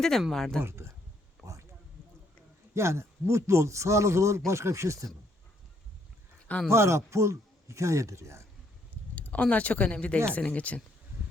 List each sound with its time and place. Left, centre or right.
0.0 s speech: centre
0.6 s speech: right
1.4 s a sound: centre
2.7 s speech: right
6.7 s speech: right
9.1 s speech: centre